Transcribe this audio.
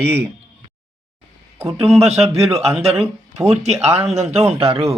కుటుంబ సభ్యులు అందరూ పూర్తి ఆనందంతో ఉంటారు.